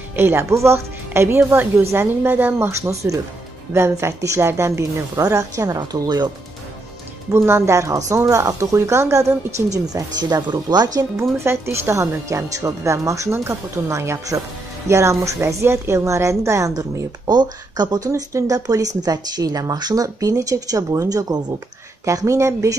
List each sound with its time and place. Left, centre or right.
0.1 s a woman's voice: right
2.7 s a woman's voice: right
5.2 s speech: right
5.8 s speech: right
7.3 s speech: right
10.3 s speech: right
11.0 s speech: right
17.3 s speech: right